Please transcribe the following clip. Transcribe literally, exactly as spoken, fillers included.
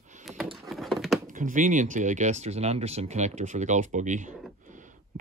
Conveniently, I guess, there's an Anderson connector for the golf buggy.